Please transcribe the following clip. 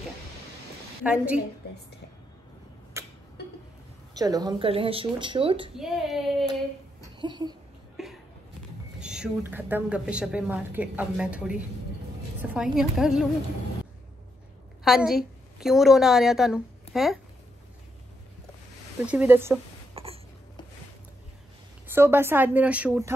हाँ जी, चलो हम कर रहे हैं शूट। शूट खत्म, गप्पे शप्पे मार के अब मैं थोड़ी सफाइयाँ कर लूँगी। हाँ जी, क्यों रोना आ रहा तानू है? तुसी भी दसो। सो बस आज मेरा शूट था।